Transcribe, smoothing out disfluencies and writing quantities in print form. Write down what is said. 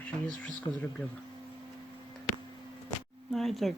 Jest wszystko zrobione. No i tak.